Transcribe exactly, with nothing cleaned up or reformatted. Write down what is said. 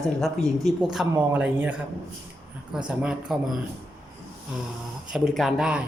สำหรับผู้หญิงที่พวกถ้ำมองอะไรอย่างเงี้ยนะครับ ก็สามารถเข้ามา อ่าใช้บริการได้